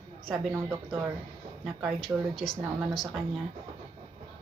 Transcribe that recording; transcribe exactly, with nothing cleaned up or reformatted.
Sabi ng doktor na cardiologist na umano sa kanya.